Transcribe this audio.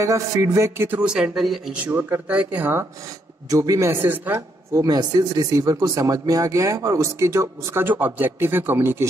Feedback के through sender ये ensure करता है कि हाँ, जो भी मैसेज था वो मैसेज रिसीवर को समझ में आ गया है और उसका जो ऑब्जेक्टिव है कम्युनिकेशन।